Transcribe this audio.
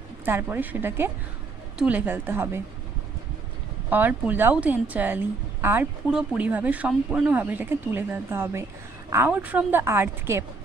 তারপরে সেটাকে তুলে ফেলতে হবে। Or pulled out entirely, আর পুরোপুরিভাবে, সম্পূর্ণভাবে এটাকে তুলে ফেলতে হবে। Out from the earth cap.